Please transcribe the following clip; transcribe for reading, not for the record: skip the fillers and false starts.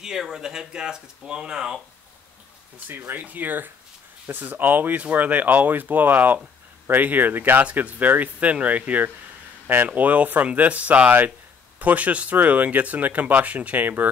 Here where the head gasket's blown out, you can see right here, this is always where they always blow out, right here. The gasket's very thin right here, and oil from this side pushes through and gets in the combustion chamber.